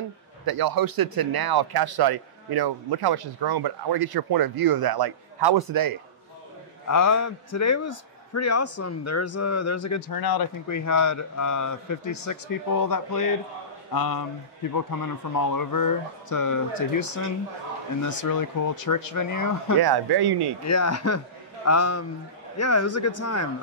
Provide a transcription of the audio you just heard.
That y'all hosted to now of Cash Society, you know, look how much has grown, but I want to get your point of view of that. Like, how was today? Today was pretty awesome. There's a good turnout. I think we had 56 people that played. People coming in from all over to Houston in this really cool church venue. Yeah, very unique. Yeah. Yeah, it was a good time.